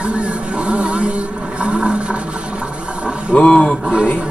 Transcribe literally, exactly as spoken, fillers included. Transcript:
Okay.